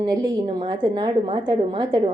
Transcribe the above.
ಇನ್ನು ಮಾತನಾಡು, ಮಾತಾಡು, ಮಾತಾಡು.